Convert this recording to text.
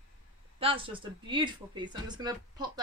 That's just a beautiful piece. I'm just going to pop that.